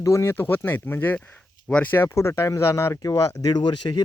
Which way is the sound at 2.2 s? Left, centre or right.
Left.